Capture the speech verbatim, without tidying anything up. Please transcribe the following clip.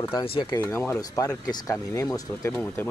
Importancia que vengamos a los parques, caminemos, trotemos, montemos.